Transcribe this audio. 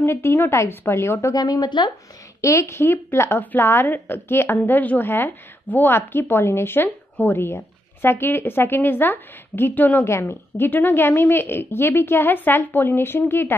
हमने तीनों टाइप्स पढ़ ली। ऑटोगैमी मतलब एक ही फ्लावर के अंदर जो है वो आपकी पॉलिनेशन हो रही है। Second is the geitonogamy. Geitonogamy में ये भी क्या है, सेल्फ पॉलिनेशन की।